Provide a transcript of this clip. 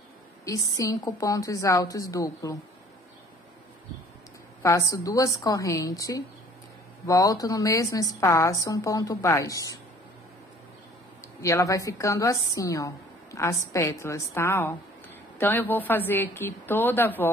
E 5 pontos altos duplo. Faço duas correntes, volto no mesmo espaço, um ponto baixo. E ela vai ficando assim, ó, as pétalas, tá, ó. Então, eu vou fazer aqui toda a volta.